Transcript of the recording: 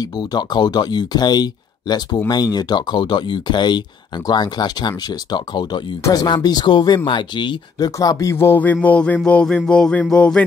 Beatball.co.uk, Let'sBrawlMania.co.uk and GrindClashChampionships.co.uk. Prezman be scoring, my G. The crowd be roaring, roaring, roaring, roaring, roaring.